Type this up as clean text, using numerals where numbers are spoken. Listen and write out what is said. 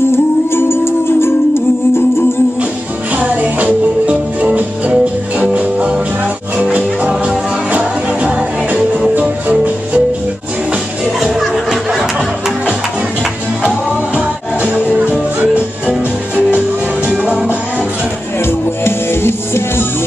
Honey.